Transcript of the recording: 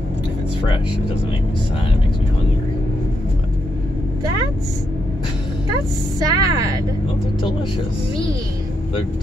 If it's fresh, it doesn't make me sad, it makes me hungry. But That's sad. No, they're delicious. Mean. They're